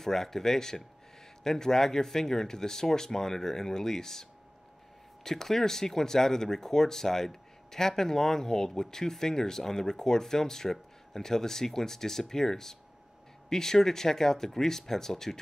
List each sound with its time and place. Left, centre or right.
0.0 s speech: centre